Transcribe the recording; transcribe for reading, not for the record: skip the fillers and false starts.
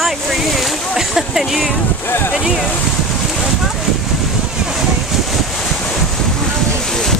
Night for you, and you, and you.